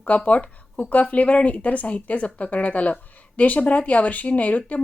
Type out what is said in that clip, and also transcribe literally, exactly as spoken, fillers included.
हुक्का पॉट, हुक्का फ्लेवर आणि इतर साहित्य जप्त करण्यात आलं. देशभरात यावर्षी नैऋत्य.